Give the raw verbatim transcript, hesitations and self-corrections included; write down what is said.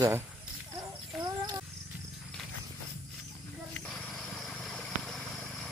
Ya.